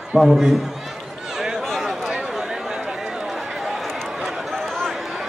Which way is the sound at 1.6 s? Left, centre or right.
Centre.